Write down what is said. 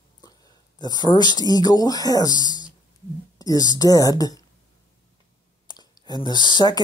The first eagle is dead, and the second